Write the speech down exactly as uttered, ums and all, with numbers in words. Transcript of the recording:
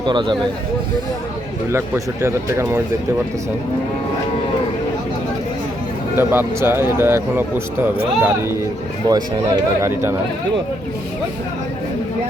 করা যাবে। দুই লাখ পঁয়ষট্টি হাজার টাকার মহিষ দেখতে পারতেছেন। এটা বাচ্চা, এটা এখনো পুষতে হবে, গাড়ি বয়স হয় না, এটা গাড়ি টানা।